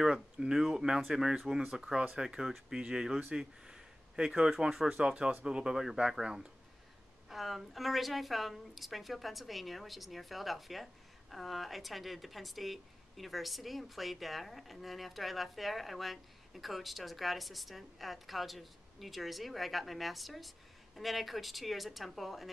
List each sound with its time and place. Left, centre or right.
0.0 s speech: centre
1.8 s a woman's voice: centre